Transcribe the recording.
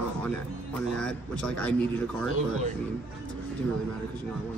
On an ad, which like I needed a card, but I mean, it didn't really matter because you know I won.